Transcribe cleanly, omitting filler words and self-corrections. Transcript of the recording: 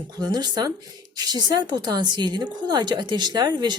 Kullanırsan kişisel potansiyelini kolayca ateşler ve